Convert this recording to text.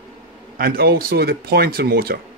and also the pointer motor.